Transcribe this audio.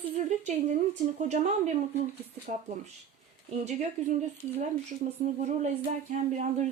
Süzüldükçe İnci'nin içini kocaman bir mutluluk hissi kaplamış. İnci gökyüzünde süzülen uçurtmasını gururla izlerken bir anda.